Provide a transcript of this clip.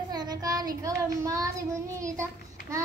సనకాదిక బ్రహ్మాది మునీత.